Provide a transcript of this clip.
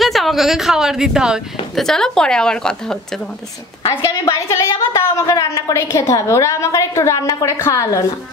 আছে, আমাকে ওকে খাবার দিতে হবে। তো চলো পরে আবার কথা হচ্ছে তোমাদের সাথে। আজকে আমি বাড়ি চলে যাবো, তাও আমাকে রান্না করেই খেতে হবে। ওরা আমাকে একটু রান্না করে খাওয়ালো না।